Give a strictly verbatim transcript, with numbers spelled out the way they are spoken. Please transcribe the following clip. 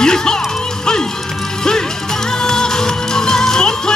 よいしょ、はいはい、もっと。